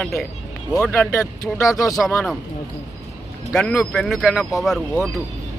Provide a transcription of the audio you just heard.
అంటే ఓటు అంటే తూటాతో సమానం. గన్ను పెన్ను కన్నా పవర్ ఓటు.